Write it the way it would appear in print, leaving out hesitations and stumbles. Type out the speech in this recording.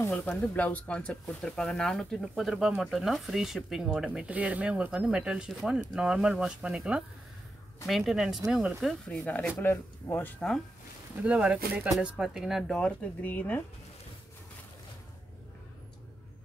உங்களுக்கு வந்து blouse concept கொடுத்துருப்பாங்க. 430 ரூபாய் மட்டும்தான், ஃப்ரீ ஷிப்பிங்கோட. மெட்டீரியலுமே உங்களுக்கு வந்து metal chiffon, normal wash பண்ணிக்கலாம். மெயின்டெனன்ஸுமே உங்களுக்கு ஃப்ரீ தான், ரெகுலர் வாஷ் தான். இதில் வரக்கூடிய கலர்ஸ் பார்த்தீங்கன்னா டார்க் க்ரீனு.